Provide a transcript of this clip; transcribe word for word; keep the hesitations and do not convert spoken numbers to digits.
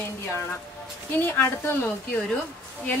വേണ്ടിയാണ്. ഇനി അടുത്തത് നോക്കി ഒരു.